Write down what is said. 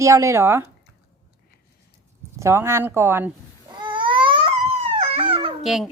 เดียวเลยเหรอ สองอันก่อน เก่ง